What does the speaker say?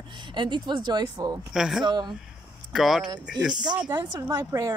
And it was joyful. So God answered my prayer.